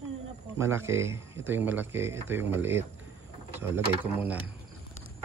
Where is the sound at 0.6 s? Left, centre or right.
Centre.